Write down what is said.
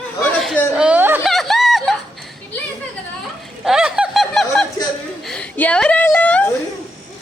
ఎవరు? ఎవరాళ్ళు?